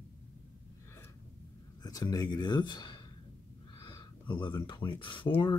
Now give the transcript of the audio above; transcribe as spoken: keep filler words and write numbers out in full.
That's a negative eleven point four.